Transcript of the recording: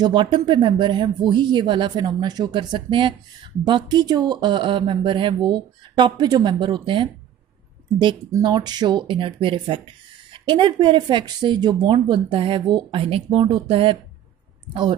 जो बॉटम पे मेंबर हैं वो ही ये वाला फिनोमेना शो कर सकते हैं, बाकी जो मेंबर हैं वो टॉप पे जो मेंबर होते हैं they not show inert pair effect. Inert pair effect से जो बॉन्ड बनता है वो आयनिक बॉन्ड होता है और।